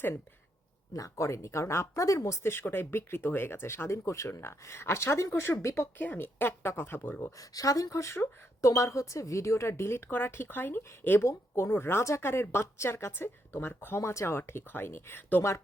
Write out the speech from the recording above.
না, করেননি, কারণ আপনাদের মস্তিষ্কটাই বিকৃত হয়ে গেছে, স্বাধীন খসরুর না। আর স্বাধীন খসরুর বিপক্ষে আমি একটা কথা বলবো, স্বাধীন খসরু, তোমার হচ্ছে ভিডিওটা ডিলিট করা ঠিক হয়নি এবং কোনো রাজাকারের বাচ্চার কাছে তোমার ক্ষমা চাওয়া ঠিক হয়নি। তোমার